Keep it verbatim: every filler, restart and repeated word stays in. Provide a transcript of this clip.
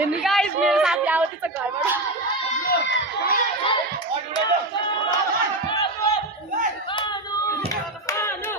Guys मेरो साथी आउँदैछ घरबाट।